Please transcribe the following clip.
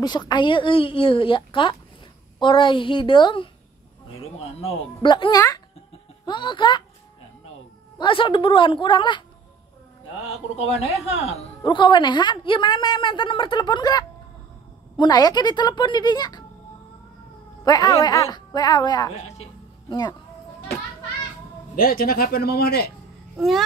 Besok aya euy ieu ya, Kak. Orai hideung. Hideung mah nog. Bleknya. Heeh, Kak. Nog. Masuk diburuan kurang lah. Ya, kudu kawenehan. Kudu kawenehan? Ieu mana minta nomor telepon geura. Mun aya ke di telepon di dinya. WA WA WA WA. Nya. Dek, cenah HP nu mamah, Dek. Nya.